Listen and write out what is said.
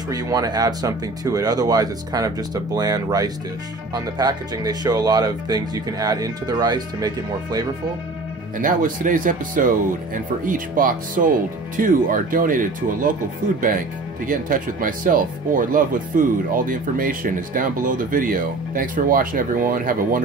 Where you want to add something to it, otherwise it's kind of just a bland rice dish. On the packaging, they show a lot of things you can add into the rice to make it more flavorful. And that was today's episode, and for each box sold, 2 are donated to a local food bank. To get in touch with myself or Love with Food, all the information is down below the video. Thanks for watching, everyone. Have a wonderful